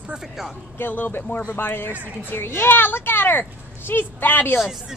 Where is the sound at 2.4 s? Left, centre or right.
Left.